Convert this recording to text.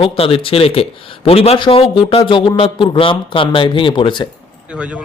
হোক তাদের ছেলেকে। পরিবার সহ গোটা জগন্নাথপুর গ্রাম কান্নায় ভেঙে পড়েছে। হয়েছে।